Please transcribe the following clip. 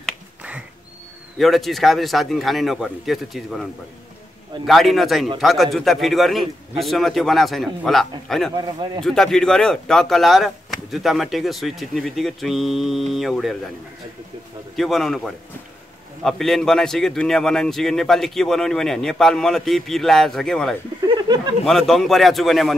एउटा चिज खाएपछि 7 दिन खानै नपर्ने त्यस्तो चिज बनाउनु पर्यो। गाडी नचाहिने, ठक्क जुत्ता फिट गर्ने, विश्वमा त्यो बनाएको छैन होला होइन। जुत्ता फिट गर्यो, टक्क लाएर जुत्तामा टेक्यो, स्विच थिच्ने बित्तिकै चुइँ उडेर जाने मान्छे, त्यो बनाउनु पर्यो। अब प्लेन बनाइसक्यो, दुनियाँ बनाइसक्यो, नेपालले के बनाउने भने नेपाल मलाई त्यही पिर लागेको छ कि मलाई दङ परेको छु भने म।